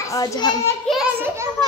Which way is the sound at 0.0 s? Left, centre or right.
Centre.